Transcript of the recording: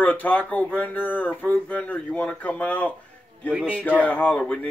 A taco vendor or food vendor, you want to come out, give this guy a holler. We need.